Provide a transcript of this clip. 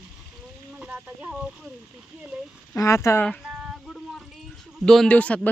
म्हणून म्हणलं आता घ्यावं करून, ते केलंय. आता गुड मॉर्निंग. 2 दिवसात.